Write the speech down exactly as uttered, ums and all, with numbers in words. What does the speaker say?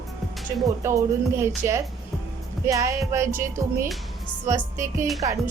ची बोटं ओढून घ्यायची आहेत. याऐवजी तुम्ही स्वस्तिकही काढू.